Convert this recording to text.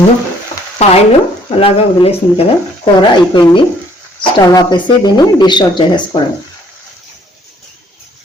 Oil అలాగా వదిలేసింది కదా, కూర అయిపోయింది. స్టవ్ ఆపేసి దీన్ని డిష్ అవుట్ చేసేసుకోవడం.